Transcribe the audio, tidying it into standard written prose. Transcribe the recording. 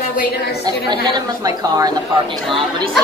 I hit him with my car in the parking lot. Would he see